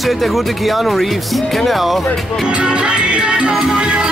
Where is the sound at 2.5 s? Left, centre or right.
Centre.